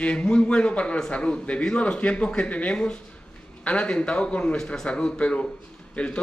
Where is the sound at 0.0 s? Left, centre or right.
Left.